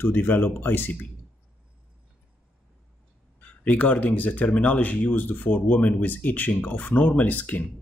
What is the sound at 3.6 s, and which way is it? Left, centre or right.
Speech, left.